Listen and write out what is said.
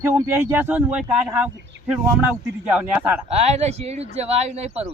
હું બેસી ગયા છો ને ઓય કાગ હાવ ફેર હમણાં ઉતરી ગયા ન્યાસાડા. હા, એટલે શેરડું જ છે, વાયુ નહીં પરું.